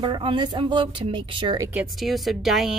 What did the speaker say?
On this envelope to make sure it gets to you. So Diane.